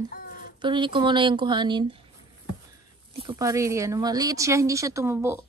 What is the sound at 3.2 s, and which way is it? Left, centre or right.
Speech, centre.